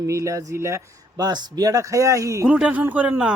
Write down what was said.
মিলা জিলা বাস বিয়াটা খাইয়া আহি, কোনো টেনশন করেন না।